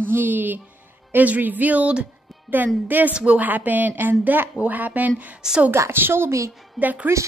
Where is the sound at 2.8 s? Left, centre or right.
Right.